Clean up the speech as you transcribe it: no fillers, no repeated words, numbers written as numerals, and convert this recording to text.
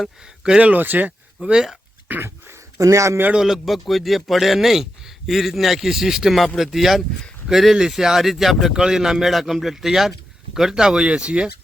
કરેલો છે. હવે અને આ મેળો લગભગ કોઈ દે પડે નહીં એ રીતની આખી સિસ્ટમ આપણે તૈયાર કરેલી છે. આ રીતે આપણે કળીના મેળા કમ્પ્લીટ તૈયાર કરતા હોઈએ છીએ.